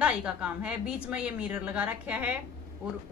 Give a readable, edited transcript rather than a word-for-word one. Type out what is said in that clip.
कढ़ाई का काम है, बीच में ये मिरर लगा रखा है और।